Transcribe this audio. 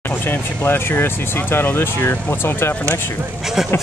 Championship last year, SEC title this year. What's on tap for next year?